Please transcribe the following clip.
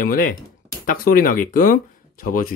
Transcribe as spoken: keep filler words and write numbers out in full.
때문에 딱 소리 나게끔 접어주시면.